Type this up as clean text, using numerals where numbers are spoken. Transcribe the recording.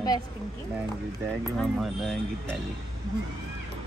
Best Pinky. Thank you, thank you mama, thank you తల్లి.